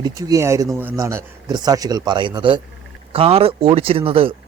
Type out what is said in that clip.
ഇടിക്കുകയായിരുന്നു എന്നാണ് ദൃക്സാക്ഷികൾ പറയുന്നത്. കാറ് ഓടിച്ചിരുന്നത്